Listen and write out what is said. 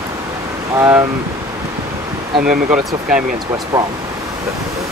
And then we've got a tough game against West Brom. Definitely.